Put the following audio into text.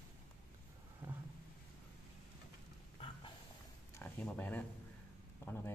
Thả thêm một bé nữa, đó là bé.